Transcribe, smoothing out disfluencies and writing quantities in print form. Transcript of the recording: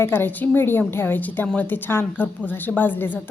काय करायची, मीडियम ठेवायची, त्यामुळे ते छान खरपूस असे भाजले जातात.